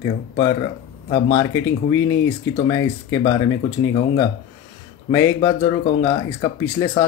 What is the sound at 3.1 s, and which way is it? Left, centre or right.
Speech, centre.